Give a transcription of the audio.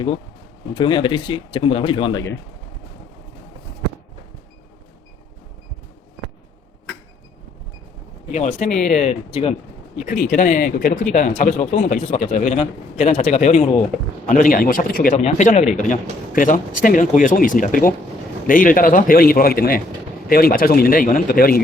그리고 조용해요. 매트리스 C 제품보다 훨씬 조용합니다, 이게. 이게 뭐 스텝 mill의 지금 이 크기, 계단의 그 궤도 크기가 작을수록 소음은 더 있을 수밖에 없어요. 왜냐면 계단 자체가 베어링으로 만들어진 게 아니고 샤프트 축에서 그냥 회전을 하게 돼 있거든요. 그래서 step mill은 고유의 소음이 있습니다. 그리고 레일을 따라서 베어링이 돌아가기 때문에 베어링 마찰 소음이 있는데 이거는 그 베어링